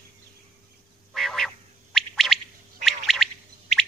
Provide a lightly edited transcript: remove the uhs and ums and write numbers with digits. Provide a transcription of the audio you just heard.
(no speech)